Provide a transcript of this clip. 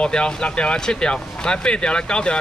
五条、六条来七条，来八条来九条。